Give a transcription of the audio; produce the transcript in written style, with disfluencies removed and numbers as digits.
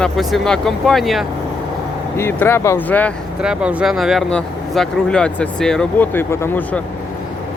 Посівна компанія. І треба вже, напевно, закруглятися з цією роботою, тому що.